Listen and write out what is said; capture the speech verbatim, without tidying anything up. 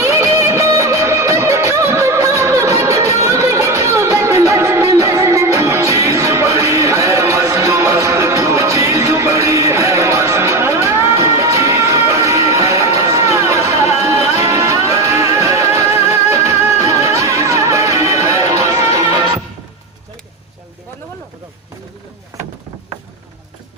বন্ধ করলো।